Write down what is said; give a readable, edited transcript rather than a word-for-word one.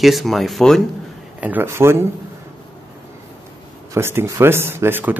Here's my phone, Android phone. First thing first, let's go to